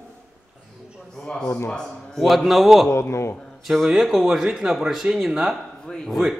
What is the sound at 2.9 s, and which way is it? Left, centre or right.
Speech, left.